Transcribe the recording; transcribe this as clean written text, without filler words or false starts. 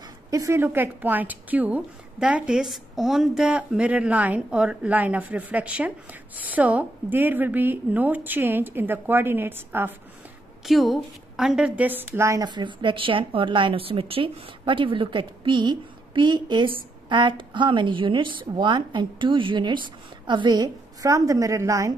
If we look at point Q, that is on the mirror line or line of reflection, so there will be no change in the coordinates of Q under this line of reflection or line of symmetry. But if we look at P, P is at how many units? 1 and 2 units away from the mirror line.